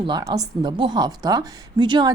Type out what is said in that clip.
Aslında bu hafta mücadele.